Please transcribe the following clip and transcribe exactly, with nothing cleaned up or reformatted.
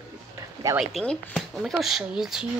That white thingy. Let me go show you to you.